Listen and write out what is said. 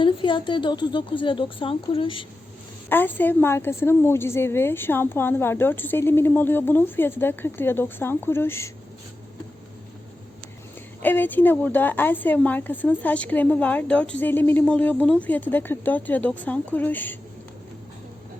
Bunun fiyatları da 39 lira 90 kuruş. Elseve markasının mucizevi şampuanı var. 450 milim oluyor. Bunun fiyatı da 40 lira 90 kuruş. Evet, yine burada Elseve markasının saç kremi var. 450 milim oluyor. Bunun fiyatı da 44 lira 90 kuruş.